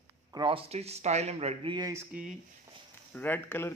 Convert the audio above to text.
Cross stitch style embroidery है इसकी, red colour.